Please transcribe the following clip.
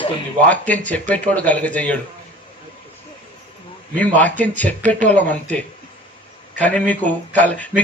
వాక్యం చెప్పేటోడు కలగజేయడు. మేము వాక్యం చెప్పేటోళ్ళం అంతే. కానీ మీకు.